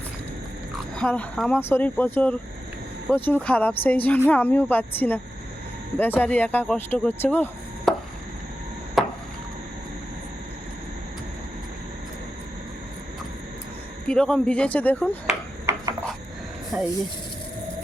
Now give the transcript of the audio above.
আর আমার শরীর প্রচুর প্রচুর খারাপ, সেই জন্য আমিও পাচ্ছি না। বেচারি একা কষ্ট করছে গো। কীরকম ভিজেছে দেখুন, এই যে।